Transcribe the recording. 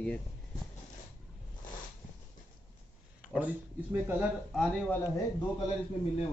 है। और इसमें कलर आने वाला है, दो कलर इसमें मिलने।